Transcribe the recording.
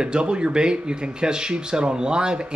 Double your bait. You can catch sheepshead on live